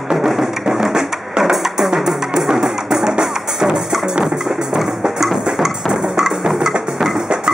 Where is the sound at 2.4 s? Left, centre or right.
Centre.